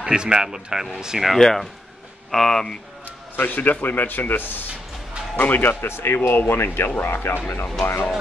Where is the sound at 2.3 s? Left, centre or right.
Centre.